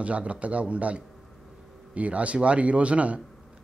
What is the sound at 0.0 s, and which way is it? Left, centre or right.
Speech, right.